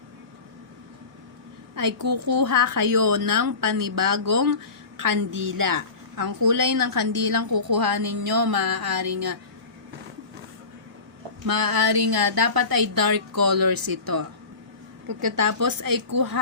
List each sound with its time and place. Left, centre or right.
1.7 s a woman's voice: right
11.4 s a woman's voice: right